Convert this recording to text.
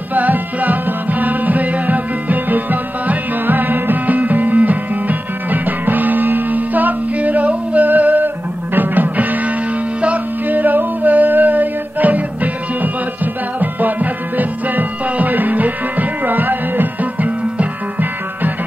Fast, put out my hand and say everything that's on my mind. Talk it over, talk it over. You know you're thinking too much about what hasn't been said for you open your eyes.